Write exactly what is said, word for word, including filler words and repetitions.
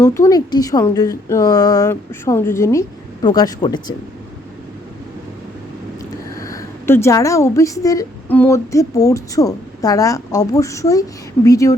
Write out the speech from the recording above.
নতুন একটি সংযোগ সংযোজনী প্রকাশ করেছেন। তো যারা ওবিসিদের মধ্যে পড়ছো, তারা অবশ্যই ভিডিও।